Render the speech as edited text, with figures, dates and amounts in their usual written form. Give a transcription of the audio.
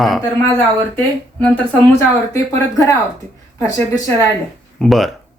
नंतर माझं आवरते, नंतर समूच आवरते, परत घर आवरते, फरशा बिरशा राहिल्या. बर.